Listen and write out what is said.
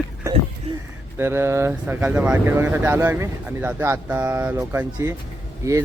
तर सकाळचं मार्केट बघण्यासाठी आलो आम्ही आणि जातोय आता. लोकांची ये.